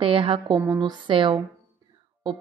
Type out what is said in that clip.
Terra como no céu. O